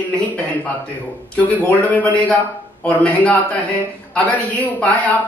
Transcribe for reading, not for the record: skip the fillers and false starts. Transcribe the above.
नहीं पहन पाते हो, क्योंकि गोल्ड में बनेगा और महंगा आता है। अगर ये उपाय आप